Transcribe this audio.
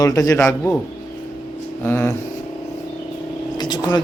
জলটা যে রাখবো কিছুক্ষণের।